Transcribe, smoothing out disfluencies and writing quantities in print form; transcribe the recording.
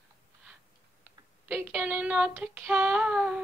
Beginning not to care.